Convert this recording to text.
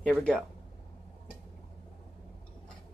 Here we go.